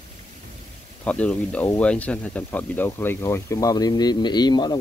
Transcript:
ថតយកវីដេអូវែងសិនហើយចាំថតវីដេអូខ្លីក្រោយខ្ញុំមកនេះមីអ៊ីមក។